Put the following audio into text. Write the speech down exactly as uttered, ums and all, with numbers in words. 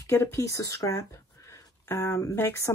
Get a piece of scrap, um, make some.